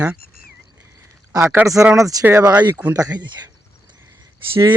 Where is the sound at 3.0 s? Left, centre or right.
Right.